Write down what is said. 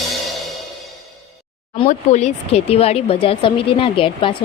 Amod police ખેતીવાડી બજાર સમિતિના ગેટ પાછળ.